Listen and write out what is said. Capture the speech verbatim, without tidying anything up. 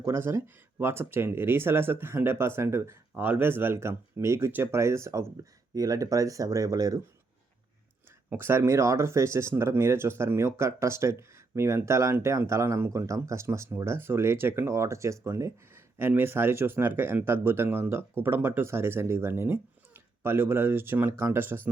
అనుకున్నా సరే వాట్సాప్ చేయండి. రీసెలర్స్ అయితే hundred percent always welcome. మీకు ఇచ్చే ప్రైజెస్ ఇలాంటి ప్రైజెస్ ఎవరు ఇవ్వలేరు. ఒకసారి మీరు ఆర్డర్ ఫేస్ చేసిన తర్వాత మీరే చూస్తారు మీ యొక్క ట్రస్టెడ్. మేము ఎంత ఎలా అంటే అంత అలా నమ్ముకుంటాం కస్టమర్స్ని కూడా. సో లేట్ చేయకుండా ఆర్డర్ చేసుకోండి. అండ్ మీరు సారీ చూస్తున్నారు కదా, ఎంత అద్భుతంగా ఉందో. కుప్పడం పట్టు సారీస్ అండి ఇవన్నీ. పళ్ళు బ్లౌజ్ వచ్చి మనకి కాంట్రాస్ట్ వస్తుంది.